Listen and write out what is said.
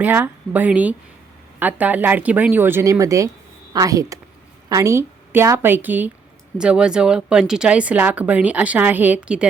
बहिणी आता लाडकी बहीण योजनेमध्ये आहेत आणि त्यापैकी जवळजवळ 45 लाख बहिणी अशा आहेत की त्या.